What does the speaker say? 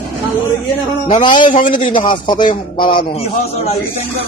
না, না, এই সব কিন্তু হাস, হতাই বালা ন।